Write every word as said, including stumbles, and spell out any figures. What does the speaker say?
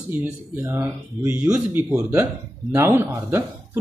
We use before the noun or the.